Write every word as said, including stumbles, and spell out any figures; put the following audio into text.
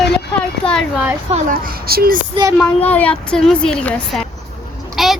Böyle parklar var falan. Şimdi size mangal yaptığımız yeri göster. Evet.